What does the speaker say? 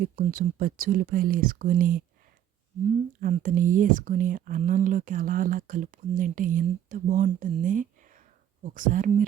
కొంచెం పచ్చి ఉల్లిపాయలు వేసుకొని, అంత నెయ్యి వేసుకొని అన్నంలోకి అలా అలా కలుపుకుని తింటే ఎంత బాగుంటుంది. ఒకసారి మీరు.